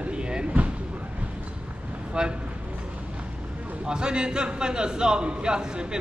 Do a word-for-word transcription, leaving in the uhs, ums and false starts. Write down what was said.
点分。啊，所以你在分的时候，你不要随便。